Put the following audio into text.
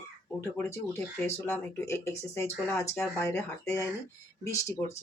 উঠে পড়েছি, উঠে ফ্রেশ হলাম, একটু এক্সারসাইজ করলাম। আজকে আর বাইরে হাঁটতে যাইনি, বৃষ্টি পড়ছে।